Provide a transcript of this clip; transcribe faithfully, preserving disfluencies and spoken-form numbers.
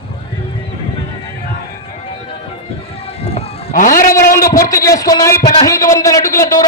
ఆరవ రౌండ్ పూర్తి చేసుకున్నాయి. పదహైదు వందల అడుగుల దూరం.